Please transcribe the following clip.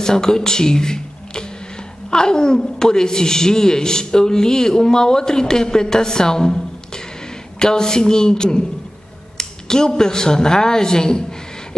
Que eu tive. Aí, por esses dias, eu li uma outra interpretação, que é o seguinte, que o personagem,